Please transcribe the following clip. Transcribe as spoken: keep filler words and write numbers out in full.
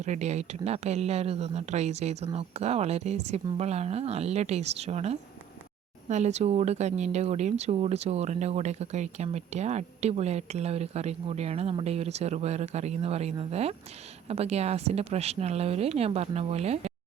Ready ആയിട്ടുണ്ട്. അപ്പോൾ എല്ലാവരും ഇതൊന്ന് ട്രൈ ചെയ്ത് നോക്കുക. വളരെ സിമ്പിളാണ്, നല്ല ടേസ്റ്റുമാണ്. നല്ല ചൂട് കഞ്ഞിന്റെ കൂടെയും ചൂട് ചോറിന്റെ കൂടെയൊക്കെ കഴിക്കാൻ പറ്റിയ അടിപൊളിയായിട്ടുള്ള ഒരു കറിയും കൂടിയാണ് നമ്മുടെ ഈ ഒരു ചെറുപയർ കറി എന്ന് പറയുന്നത്. അപ്പോൾ ഗ്യാസിന്റെ പ്രശ്നമുള്ളവർ ഞാൻ പറഞ്ഞ പോലെ.